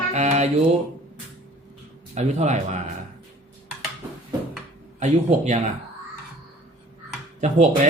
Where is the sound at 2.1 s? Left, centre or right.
Right.